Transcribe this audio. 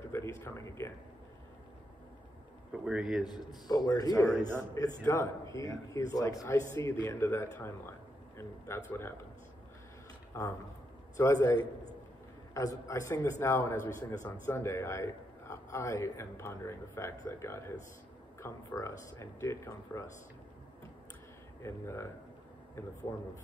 That he's coming again. But where he is, it's But where he is, already done. It's done. He's like, I see the end of that timeline, and that's what happens. So as I sing this now and as we sing this on Sunday, I am pondering the fact that God has come for us and did come for us in the form of